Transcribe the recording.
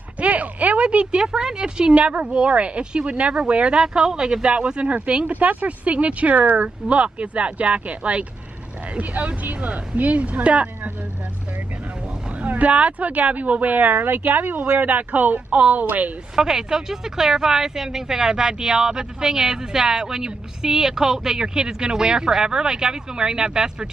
It would be different if she never wore it, if she would never wear that coat, like if that wasn't her thing, but that's her signature look, is that jacket. Like, the OG look. You need to tell me they have those vests there again. I want one. That's what Gabby will wear. Like, Gabby will wear that coat always. Okay, so just to clarify, Sam thinks I got a bad deal, but the thing is that when you see a coat that your kid is gonna wear forever, like Gabby's been wearing that vest for